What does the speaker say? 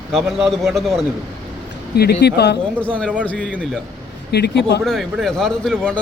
കമൽനാഥ് വേണ്ടെന്ന് പറഞ്ഞത്. ഇടുക്കി കോൺഗ്രസ് ആ നിലപാട് സ്വീകരിക്കുന്നില്ല. ഇടുക്കി ഇവിടെ യഥാർത്ഥത്തിൽ വേണ്ടത്.